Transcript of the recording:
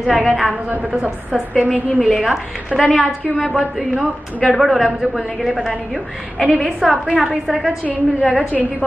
जाएगा। अमेज़न पे तो सबसे सस्ते में ही मिलेगा। पता नहीं आज क्यों मैं बहुत गड़बड़ हो रहा है मुझे बोलने के लिए, पता नहीं क्यों। एनीवेज, तो आपको यहाँ पे इस तरह का चेन मिल जाएगा। चेन की।